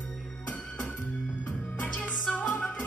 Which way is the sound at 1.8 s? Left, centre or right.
Left.